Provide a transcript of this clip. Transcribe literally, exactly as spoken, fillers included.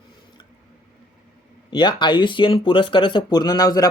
या I U C N पुरस्काराचं पूर्ण नाव जर.